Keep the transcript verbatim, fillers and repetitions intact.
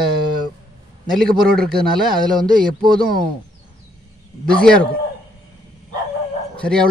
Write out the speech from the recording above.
Nellikuppam road இருக்கிறதுனால அதில் வந்து எப்போதும் பிஸியாக இருக்கும். சரியா?